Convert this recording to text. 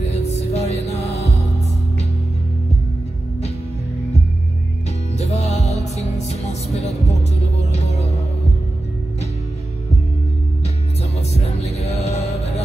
Sig varje natt. Det var allting som han spelat bort, eller var det bara att han var främling överallt.